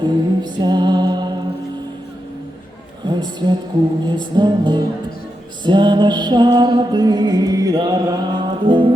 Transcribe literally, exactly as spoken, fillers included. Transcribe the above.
Хай святкує з нами вся наша родина, радуйся.